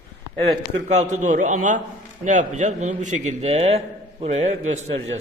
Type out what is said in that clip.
Evet, 46 doğru ama ne yapacağız? Bunu bu şekilde buraya göstereceğiz.